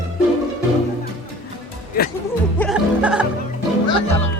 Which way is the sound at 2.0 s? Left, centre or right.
Left.